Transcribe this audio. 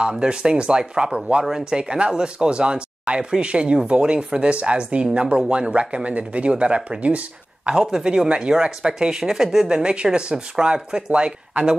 There's things like proper water intake, and that list goes on. I appreciate you voting for this as the #1 recommended video that I produce. I hope the video met your expectation. If it did, then make sure to subscribe, click like, and the